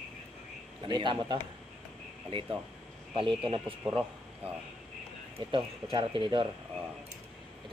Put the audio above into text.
Kita Ano yun? mo to? Palito. Palito ng posporo. Oo. Ito, kutsara tinidor. Oo. Ito.